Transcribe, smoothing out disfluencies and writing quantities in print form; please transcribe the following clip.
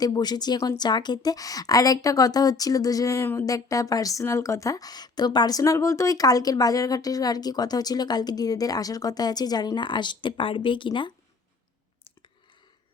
বসেছি এখন চা খেতে। আর একটা কথা হচ্ছিল দুজনের মধ্যে, একটা পার্সোনাল কথা। তো পার্সোনাল বলতে ওই কালকের বাজারঘাটের আর কি কথা হচ্ছিলো। কালকে দিদিদের আসার কথা আছে, জানি না আসতে পারবে কি না।